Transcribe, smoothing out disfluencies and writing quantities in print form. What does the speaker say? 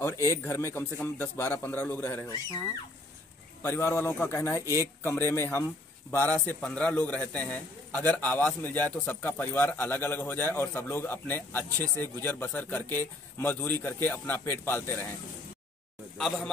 और एक घर में कम से कम 10, 12, 15 लोग रह रहे हो। हाँ। परिवार वालों का कहना है एक कमरे में हम 12 से 15 लोग रहते हैं। अगर आवास मिल जाए तो सबका परिवार अलग अलग हो जाए और सब लोग अपने अच्छे से गुजर बसर करके मजदूरी करके अपना पेट पालते रहें। अब हम।